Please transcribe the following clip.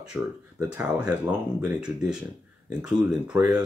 Church. The title has long been a tradition, included in prayers.